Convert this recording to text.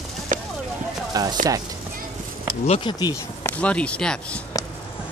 Sect. Look at these bloody steps.